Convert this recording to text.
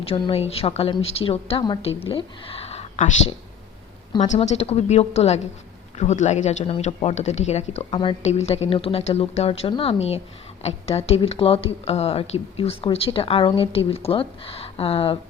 জন্য এই সকালের মিষ্টি রোদটা আমার টেবিলে আসে। মাঝে মাঝে এটা খুবই বিরক্ত লাগে, রোদ লাগে, যার জন্য আমি এটা পর্দাতে ঢেকে রাখি। তো আমার টেবিলটাকে নতুন একটা লুক দেওয়ার জন্য আমি একটা টেবিল ক্লথ আর কি ইউজ করেছি। এটা আড়ংয়ের টেবিল ক্লথ।